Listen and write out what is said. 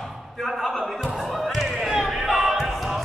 对啊，打板没这么帅。